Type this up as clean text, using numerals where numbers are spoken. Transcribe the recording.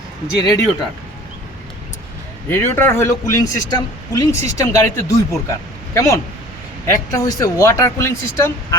যে রেডিয়েটর হলো cooling system. Cooling system গাড়িতে দুই প্রকার, কেমন? একটা হচ্ছে water cooling system.